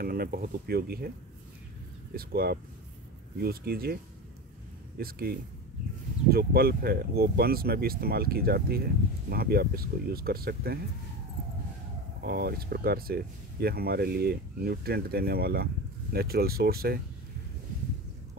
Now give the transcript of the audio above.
में बहुत उपयोगी है। इसको आप यूज़ कीजिए। इसकी जो पल्प है वो बंस में भी इस्तेमाल की जाती है, वहाँ भी आप इसको यूज़ कर सकते हैं। और इस प्रकार से ये हमारे लिए न्यूट्रिएंट देने वाला नेचुरल सोर्स है।